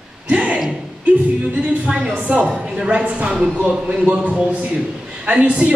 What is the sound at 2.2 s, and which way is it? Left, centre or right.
A man's voice, right.